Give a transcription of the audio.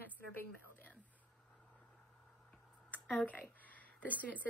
That are being mailed in. Okay, this student says,